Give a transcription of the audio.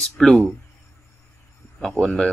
Blue បងប្អូនមើល។